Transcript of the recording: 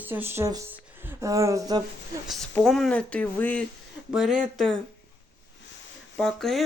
Ще вспомнити, ви берете пакет.